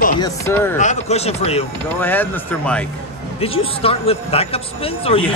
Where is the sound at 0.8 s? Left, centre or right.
Left.